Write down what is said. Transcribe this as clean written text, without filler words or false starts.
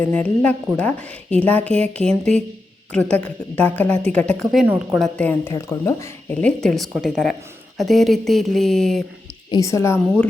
ಇದನ್ನೆಲ್ಲ ಕೂಡ ಇಲಾಖೆಯ ಕೇಂದ್ರೀಕೃತ ದಾಖಲಾತಿ ಘಟಕವೇ ನೋಡ್ಕೊಳ್ಳುತ್ತೆ ಅಂತ ಹೇಳ್ಕೊಂಡು ಇಲ್ಲಿ ತಿಳಿಸ್ಕೊಟ್ಟಿದ್ದಾರೆ. ಅದೇ ರೀತಿ ಇಲ್ಲಿ ಈ ಸಲ 3.